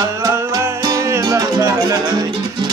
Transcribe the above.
Ла-лай, ла-лай.